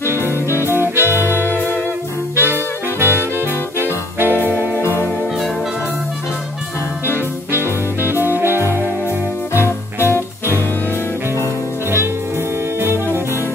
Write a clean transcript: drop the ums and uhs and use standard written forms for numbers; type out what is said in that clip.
(no speech)